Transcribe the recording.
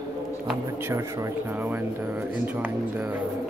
I'm at church right now and enjoying the